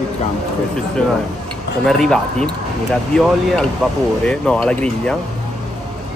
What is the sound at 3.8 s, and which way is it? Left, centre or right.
Speech, centre.